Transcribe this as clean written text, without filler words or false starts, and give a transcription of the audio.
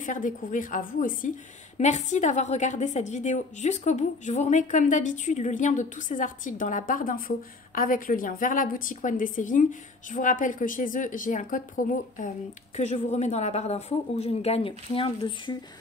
Faire découvrir à vous aussi. Merci d'avoir regardé cette vidéo jusqu'au bout. Je vous remets comme d'habitude le lien de tous ces articles dans la barre d'infos avec le lien vers la boutique One Day Saving. Je vous rappelle que chez eux, j'ai un code promo que je vous remets dans la barre d'infos où je ne gagne rien dessus.